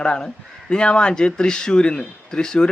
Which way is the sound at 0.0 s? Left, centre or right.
Centre.